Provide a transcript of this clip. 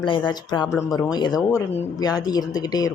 ஏதாச்சும் ப்ராப்ளம் வரும், ஏதோ ஒரு வியாதி இருந்துக்கிட்டே இருக்கும்.